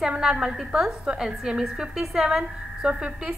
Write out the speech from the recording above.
Are multiples, so LCM is 57. So 57.